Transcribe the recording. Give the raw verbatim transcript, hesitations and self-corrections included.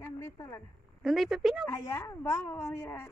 ¿Han visto la... ¿Dónde hay pepino? Allá, vamos, vamos a ir a ver.